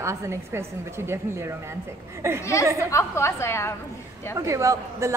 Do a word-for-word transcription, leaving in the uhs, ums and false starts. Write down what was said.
Ask the next question, but you're definitely a romantic. Yes, of course I am. Definitely. Okay, well, the